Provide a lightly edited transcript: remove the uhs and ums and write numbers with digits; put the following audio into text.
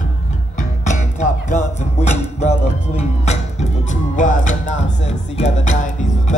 Pop guns and weed, brother, please. We're too wise for nonsense, the other 90s was better.